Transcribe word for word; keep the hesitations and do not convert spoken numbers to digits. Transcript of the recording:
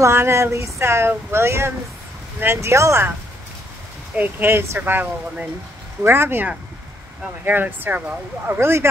Lana Lisa Williams Mendiola, A K A Survival Woman. We're having a, oh, my hair looks terrible, a really bad